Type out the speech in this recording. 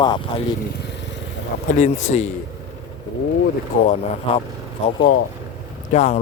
ว่าไพลิน นะครับไพลิน4โอ้แต่ก่อนนะครับ เขาก็ จ้าง